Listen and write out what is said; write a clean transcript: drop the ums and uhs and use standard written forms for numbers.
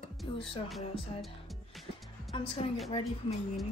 It was so hot outside. I'm just gonna get ready for my uni.